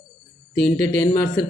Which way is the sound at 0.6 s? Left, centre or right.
Centre.